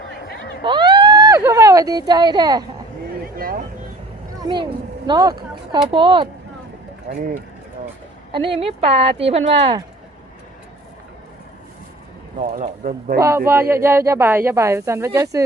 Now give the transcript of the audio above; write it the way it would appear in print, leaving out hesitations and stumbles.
โอ้ยคือว่าดีใจแท้ มีเนาะข้าวโพด อันนี้ อันนี้มีปลาตีเพิ่นว่า No, don't buy. บ่บ่อย่า buy อย่า buy ว่าซั่นว่าจะซื้อ